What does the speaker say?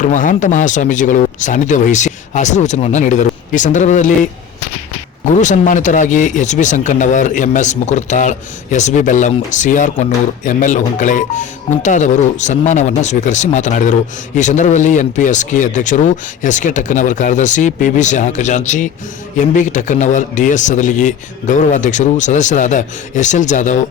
ಮಹಾಂತ ಮಹಾಸ್ವಾಮೀಜಿಗಳು ಸಾನ್ನಿಧ್ಯ ವಹಿಸಿ ಆಶೀರ್ವಚನವನ್ನು ನೀಡಿದರು. ಈ ಸಂದರ್ಭದಲ್ಲಿ ಗುರು ಸನ್ಮಾನಿತರಾಗಿ HB Sankannavar, MS Mukurthal, SB Bellam, CR Konnur, ML Honkale ಮುಂತಾದವರು ಸನ್ಮಾನವನ್ನು ಸ್ವೀಕರಿಸಿ ಮಾತನಾಡಿದರು. ಈ ಸಂದರ್ಭದಲ್ಲಿ ಎನ್ಪಿಎಸ್ಕೆ ಅಧ್ಯಕ್ಷರು ಎಸ್ಕೆ ಟಕ್ಕನವರ್, ಕಾರ್ಯದರ್ಶಿ ಪಿಬಿ ಶಹ, ಖಜಾಂಚಿ ಎಂಬಿ ಟಕ್ಕನ್ನವರ್, ಡಿಎಸ್ ಸದಲಿಗಿ ಗೌರವಾಧ್ಯಕ್ಷರು, ಸದಸ್ಯರಾದ ಎಸ್ಎಲ್ ಜಾಧವ್.